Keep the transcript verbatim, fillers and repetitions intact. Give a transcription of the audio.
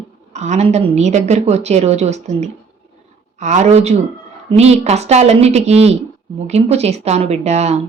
ఆనందం నీ దగ్గరకు వచ్చే రోజు వస్తుంది. ఆ రోజు నీ కష్టాలన్నిటికీ ముగింపు చేస్తాను బిడ్డా.